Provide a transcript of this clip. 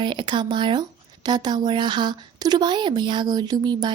တဲ့အခါမှာတော့ ဒသဝရဟာသူတစ်ပါးရဲ့မယားကိုလူမိမှ